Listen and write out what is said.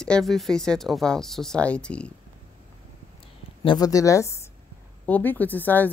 Every facet of our society. Nevertheless, Obi criticized.